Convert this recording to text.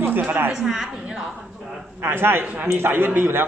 เครื่องก็ได้ ชาร์จอย่างเงี้ยเหรอ ใช่ มีสาย USB อยู่แล้ว